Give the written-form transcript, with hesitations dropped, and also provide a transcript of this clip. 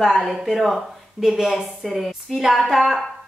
Però deve essere sfilata.